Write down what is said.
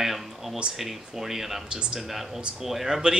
I am almost hitting 40 and I'm just in that old school era. But